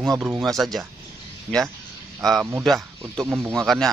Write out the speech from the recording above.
Bunga berbunga saja ya, mudah untuk membungakannya.